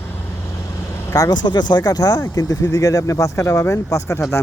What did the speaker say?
কাগজপত্র 6 কাঠা, কিন্তু ফিজিক্যালি আপনি 5 কাঠা পাবেন। 5 কাঠার দাম।